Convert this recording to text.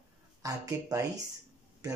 ¿A qué país?